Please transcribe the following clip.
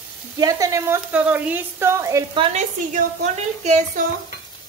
Ya tenemos todo listo, el panecillo con el queso.